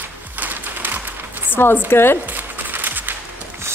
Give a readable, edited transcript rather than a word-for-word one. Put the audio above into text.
Smells good.